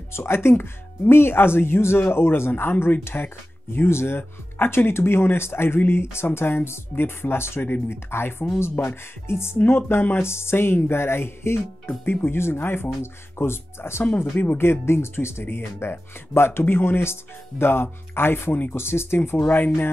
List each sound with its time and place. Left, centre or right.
0.1 s speech: left
3.0 s music: left
4.6 s speech: left
9.3 s music: left
9.7 s speech: left
10.1 s music: left
12.0 s speech: left
14.3 s speech: left
14.6 s music: left
15.4 s speech: left